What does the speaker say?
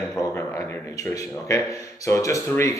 Program and your nutrition, okay? So just to recap.